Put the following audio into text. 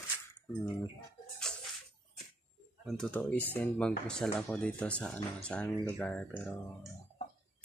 Kung tutuusin, magpasyal ako dito sa aming lugar, pero.